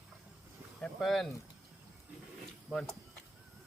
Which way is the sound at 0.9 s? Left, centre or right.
Centre.